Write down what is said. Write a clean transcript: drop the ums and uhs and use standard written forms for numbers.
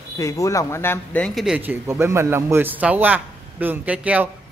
Thì vui lòng anh em đến cái địa chỉ của bên mình là 16A đường Cây Keo.